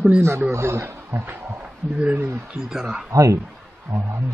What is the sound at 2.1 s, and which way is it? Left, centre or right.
Speech, right.